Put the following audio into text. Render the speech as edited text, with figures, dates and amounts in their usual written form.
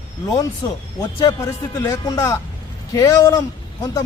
Loans వచ్చే పరిస్థితి లేకుండా కేవలం కొంత.